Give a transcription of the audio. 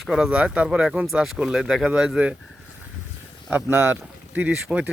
করা যায়। তারপর এখন চাষ করলে দেখা যায় যে আপনার 30-35।